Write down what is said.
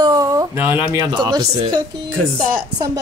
No, not me. I'm the opposite. Cookies that somebody.